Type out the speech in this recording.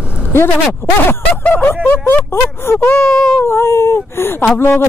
ये देखो, ओ भाई, आप लोगों को।